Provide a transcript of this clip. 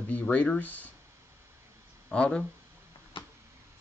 The Raiders auto.